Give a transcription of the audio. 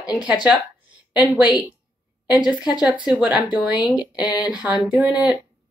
And catch up and wait and just catch up to what I'm doing and how I'm doing it.